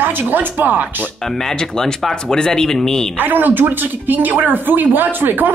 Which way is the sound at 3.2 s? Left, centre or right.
Right.